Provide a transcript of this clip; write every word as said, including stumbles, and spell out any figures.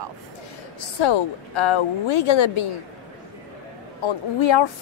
So uh, we're gonna be on, we are.